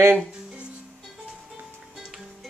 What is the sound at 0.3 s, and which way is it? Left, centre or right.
Music, centre.